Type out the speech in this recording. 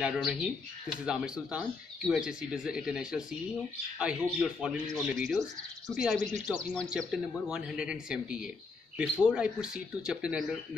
Rahim. This is Amir Sultan, QHSE Business International CEO. I hope you are following me on my videos. Today I will be talking on chapter number 178. Before I proceed to chapter number